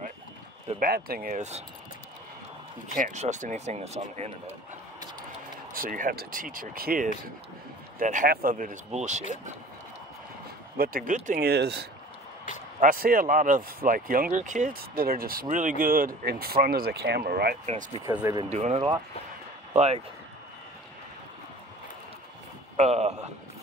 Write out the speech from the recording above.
Right? The bad thing is you can't trust anything that's on the internet. So you have to teach your kid that half of it is bullshit. But the good thing is, I see a lot of like younger kids that are just really good in front of the camera, right? And it's because they've been doing it a lot. Like,